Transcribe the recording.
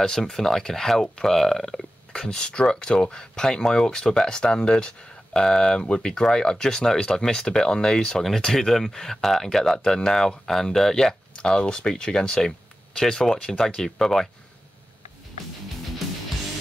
Something that I can help construct or paint my orcs to a better standard would be great. I've just noticed I've missed a bit on these, so I'm going to do them and get that done now. And yeah, I will speak to you again soon. Cheers for watching. Thank you. Bye-bye.